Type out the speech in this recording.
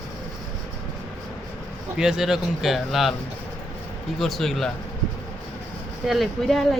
পেঁয়াজ এরকম কে লাল? কি করছো এগুলা? তেলে পুইরা।